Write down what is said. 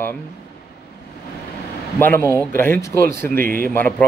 మనము గ్రహించుకోవాల్సింది మన.